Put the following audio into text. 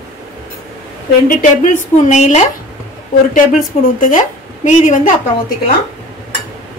2 table spoon நெய்யில் 1 table spoon ஊற்றுங்க, மீதி வந்து அப்புறம் ஊற்றிக்கலாம்.